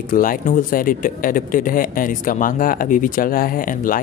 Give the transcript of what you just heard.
एक light novel से adapted है एंड इसका मांगा अभी भी चल रहा है एंड।